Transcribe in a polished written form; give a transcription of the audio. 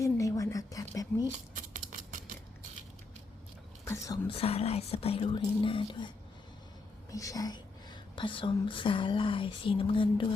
ในวันอากาศแบบนี้ ผสมสาหร่ายสไปรูลิน่าด้วย ไม่ใช่ ผสมสาหร่ายสีน้ำเงินด้วย